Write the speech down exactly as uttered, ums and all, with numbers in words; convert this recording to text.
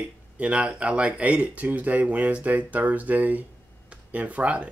And I, I like ate it Tuesday, Wednesday, Thursday, and Friday.